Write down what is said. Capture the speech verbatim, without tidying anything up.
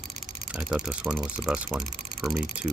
I thought this one was the best one for me too.